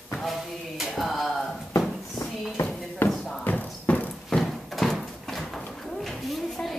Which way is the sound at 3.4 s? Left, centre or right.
Left.